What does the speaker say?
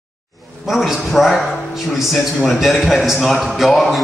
Why don't we just pray? Just really sense we want to dedicate this night to God. We